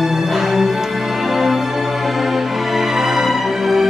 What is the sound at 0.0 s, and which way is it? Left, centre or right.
Music, centre.